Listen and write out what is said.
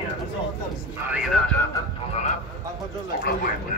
Qarigidan ajratib, tozalab, qoplab qo'yibdi.